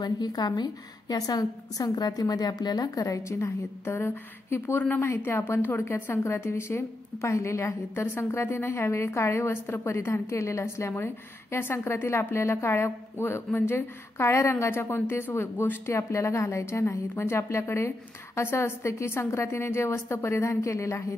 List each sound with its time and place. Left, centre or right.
0.0 s a woman's voice: left
15.9 s a woman's voice: left